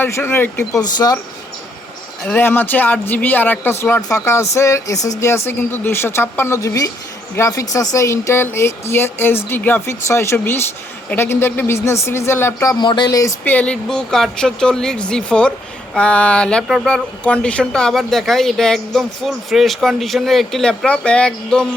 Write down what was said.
জেনারেশনের একটি processor, RAM আছে 8 জিবি, আর একটা স্লট ফাঁকা আছে। এসএসডি আছে কিন্তু 256 জিবি। গ্রাফিক্স আছে ইন্টেল এইচডি গ্রাফিক্স 620। এটা কিন্তু একটি বিজনেস সিরিজের laptop, model HP EliteBook 840 G4। ল্যাপটপটার কন্ডিশনটা আবার দেখাই। এটা একদম ফুল ফ্রেশ কন্ডিশনের একটি ল্যাপটপ, একদম।